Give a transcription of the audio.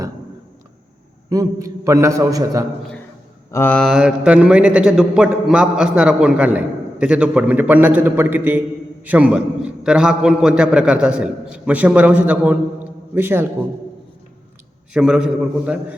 50 अंशाचा. तन्मयने त्याच्या दुप्पट माप असणारा कोन काढलाय. त्याच्या दुप्पट म्हणजे 50च्या दुप्पट किती? 100. तर हा कोन कोणत्या प्रकारचा असेल? मग 100 अंशाचा कोन विशाल कोन. 100 अंशाचा कोन कोणता?